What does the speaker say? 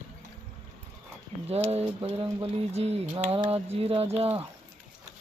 जय बजरंग बली जी महाराज जी राजा।